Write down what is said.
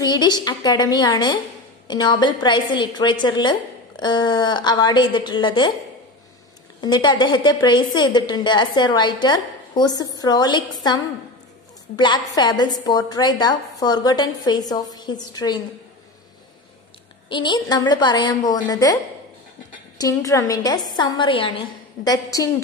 Swedish അക്കാഡമിയാണ് Nobel prize ലിറ്ററേച്ചറിൽ award ചെയ്തിട്ടുള്ളത്. എന്നിട്ട് അദ്ദേഹത്തെ പ്രൈസ് ചെയ്തിട്ടുണ്ട് as a writer whose frolicsome black fables portray the forgotten face of history. ഇനി നമ്മൾ പറയാൻ പോകുന്നത് ടിൻ ഡ്രമ്മിന്റെ സമ്മറിയാണ്. The tin.